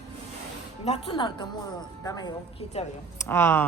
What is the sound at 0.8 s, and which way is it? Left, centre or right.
A woman's voice, centre.